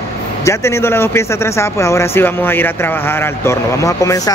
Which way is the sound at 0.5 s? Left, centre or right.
Centre.